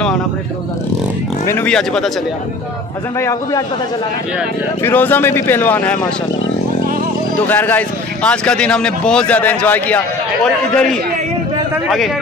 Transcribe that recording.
अपने फिरोज़ा, मैंने भी आज पता चले। हसन भाई, आपको भी आज पता चला ना, फिरोज़ा में भी पहलवान है माशाल्लाह। तो खैर गाइस, आज का दिन हमने बहुत ज़्यादा एंजॉय किया और इधर ही आगे।